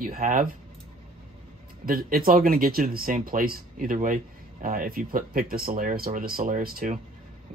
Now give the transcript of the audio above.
You have. It's all going to get you to the same place either way, if you pick the Solaris or the Solaris 2.